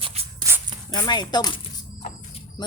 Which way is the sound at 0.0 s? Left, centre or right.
Right.